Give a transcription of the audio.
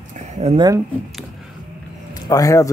And then I have